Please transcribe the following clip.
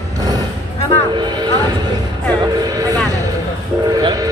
I'm out. I got it. Got it?